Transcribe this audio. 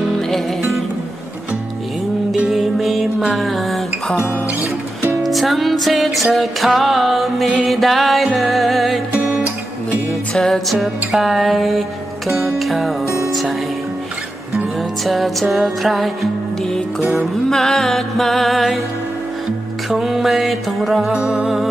เอง ยังดีไม่มากพอ ทั้งที่เธอขอไม่ได้เลย เมื่อเธอจะไป ก็เข้าใจ เมื่อเธอเจอใครดีกว่ามากมาย คงไม่ต้องรอ